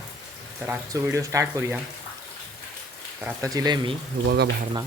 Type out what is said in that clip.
तर आजचो video start करूया. तर आता चिलय मी, हे बघा बाहेर ना.